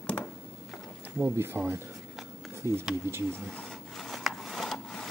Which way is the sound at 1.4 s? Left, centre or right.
Right.